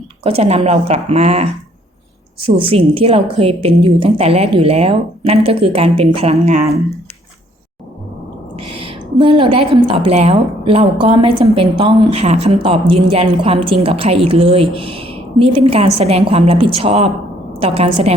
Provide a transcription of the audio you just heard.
ก็จะนำเรากลับมา สู่สิ่งที่เราเคยเป็นอยู่ตั้งแต่แรกอยู่แล้ว นั่นก็คือการเป็นพลังงาน เมื่อเราได้คำตอบแล้ว เราก็ไม่จำเป็นต้องหาคำตอบยืนยันความจริงกับใครอีกเลย นี่เป็นการแสดงความรับผิดชอบ ต่อการแสดง